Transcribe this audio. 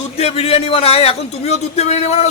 দুধ দিয়ে বিরিয়ানি বানায়, এখন তুমিও দুধ দিয়ে বিরিয়ানি বানানো।